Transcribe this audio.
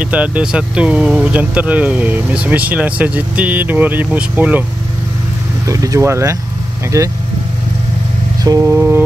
Kita ada satu jentera Mitsubishi Lancer GT 2010 untuk dijual. Okey. So